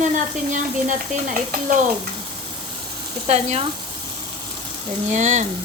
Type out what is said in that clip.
Na natin yung binati na itlog. Kita nyo? Ganyan.